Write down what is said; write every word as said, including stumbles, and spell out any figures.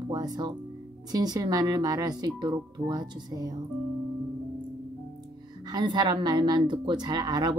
보아서 진실만을 말할 수 있도록 도와주세요. 한 사람 말만 듣고 잘 알아보.